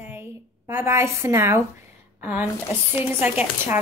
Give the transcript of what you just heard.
Bye bye for now, and as soon as I get chance.